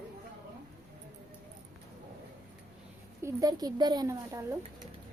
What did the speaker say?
ఇద్దరికి ఇద్దరే అన్నమాట వాళ్ళు.